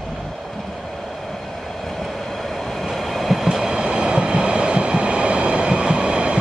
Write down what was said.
(no speech)